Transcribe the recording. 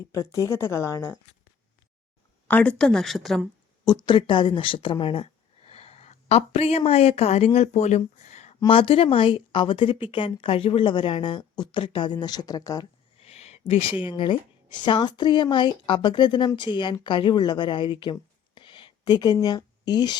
പ്രത്യേകതകളാണ്. അടുത്ത നക്ഷത്രം ഉത്രട്ടാതി നക്ഷത്രമാണ്. അപ്രിയമായ കാര്യങ്ങൾ പോലും മധുരമായി അവതരിപ്പിക്കാൻ കഴിവുള്ളവരാണ് ഉത്രട്ടാതി നക്ഷത്രക്കാർ. വിഷയങ്ങളെ ശാസ്ത്രീയമായി അപഗ്രഥനം ചെയ്യാൻ കഴിവുള്ളവരായിരിക്കും. തികഞ്ഞ.